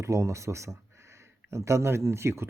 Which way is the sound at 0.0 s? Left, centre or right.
Right.